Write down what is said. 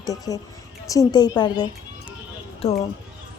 দেখে চিনতেই পারবে। তো।